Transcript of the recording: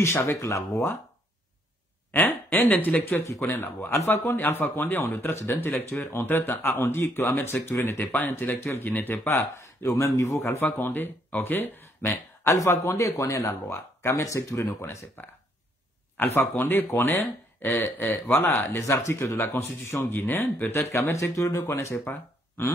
Avec la loi, hein, un intellectuel qui connaît la loi. Alpha Condé, on le traite d'intellectuel, on dit que Ahmed Sékou Touré n'était pas intellectuel, qui n'était pas au même niveau qu'Alpha Condé, ok? Mais Alpha Condé connaît la loi, qu'Ahmed Sékou Touré ne connaissait pas. Alpha Condé connaît, voilà, les articles de la constitution guinéenne, peut-être qu'Ahmed Sékou Touré ne connaissait pas.